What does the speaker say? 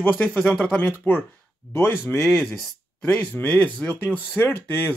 Se você fizer um tratamento por 2 meses, 3 meses, eu tenho certeza.